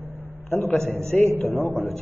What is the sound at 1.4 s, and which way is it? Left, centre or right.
Speech, left.